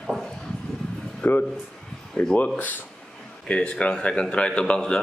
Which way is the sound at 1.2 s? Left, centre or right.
Left.